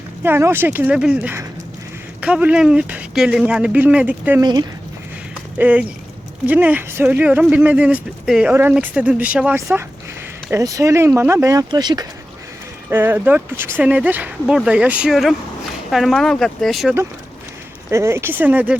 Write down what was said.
Yani o şekilde kabullenip gelin, yani bilmedik demeyin. Yine söylüyorum, bilmediğiniz, öğrenmek istediğiniz bir şey varsa söyleyin bana. Ben yaklaşık 4,5 senedir burada yaşıyorum. Yani Manavgat'ta yaşıyordum. 2 senedir.